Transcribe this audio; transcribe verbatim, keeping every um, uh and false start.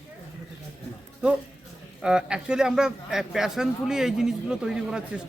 তো অ্যাকচুয়ালি আমরা প্যাশনফুলি এই জিনিসগুলো তৈরি করার চেষ্টা।